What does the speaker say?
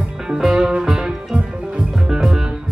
(no speech)